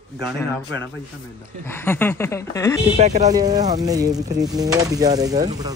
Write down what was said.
गाने आप पैना भाई। पैक करा लिया है हमने, ये भी खरीद लिया है, अभी जा रहे घर।